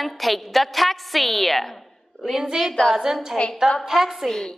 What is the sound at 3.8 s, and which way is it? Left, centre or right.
Speech, centre.